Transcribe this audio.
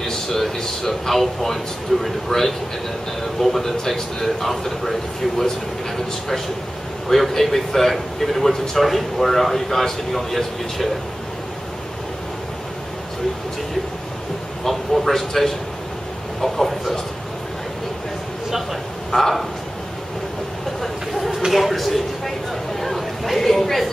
His PowerPoint during the break, and then Woolman then takes after the break a few words, and then we can have a discussion. Are we okay with giving the word to Tony, or are you guys sitting on the edge of your chair? So we continue? One more presentation? Or coffee first? Huh? Democracy.